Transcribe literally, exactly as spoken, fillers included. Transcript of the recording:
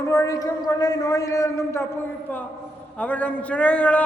கொன்றொழிக்கும் கொள்ளை நோயிலிருந்தும் தப்புவிப்பார். அவர் தம் சிறகுகளால்.